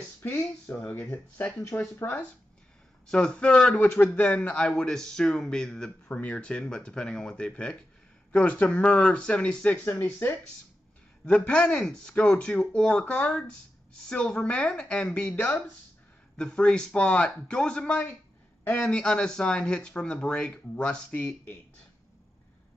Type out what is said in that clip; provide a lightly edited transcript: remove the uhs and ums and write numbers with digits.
SP, so he'll get hit second choice surprise. So third, which would then, I would assume, be the Premier Tin, but depending on what they pick, goes to Merv 7676. The pennants go to Orcards, Silverman, and B-Dubs. The free spot, Gozamite, and the unassigned hits from the break, Rusty 8.